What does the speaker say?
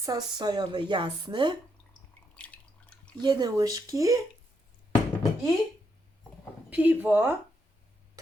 Sos sojowy jasny, 1 łyżki i piwo.